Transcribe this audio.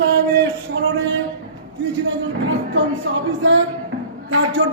সাহেবের স্মরণে তিনি ছিলেন একজন কাস্টমস অফিসার, তার জন্য।